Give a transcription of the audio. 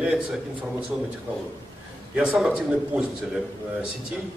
Является информационной технологией. Я сам активный пользователь сетей.